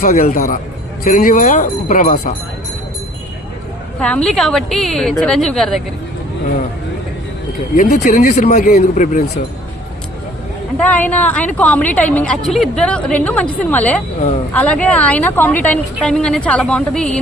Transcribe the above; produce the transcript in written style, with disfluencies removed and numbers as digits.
వెళ్తారా? చిరంజీవి, ప్రభాసా? ఫ్యామిలీ కాబట్టి చిరంజీవి గారి దగ్గర. ఓకే, ఎందుకు చిరంజీవి సినిమాకి ఎందుకు ప్రిఫరెన్స్? అంటే ఆయన comedy timing, actually ఇద్దరు రెండు మంచి సినిమాలే. అలాగే ఆయన కామెడీ టైమింగ్ అనేది చాలా బాగుంటది.